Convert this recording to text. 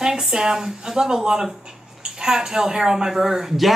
Thanks, Sam. I love a lot of cattail hair on my burger. Yeah.